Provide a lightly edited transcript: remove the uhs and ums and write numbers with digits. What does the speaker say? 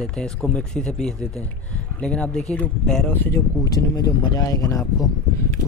देते हैं, इसको मिक्सी से पीस देते हैं। लेकिन आप देखिए जो पैरों से जो कूचने में जो मज़ा आएगा ना आपको।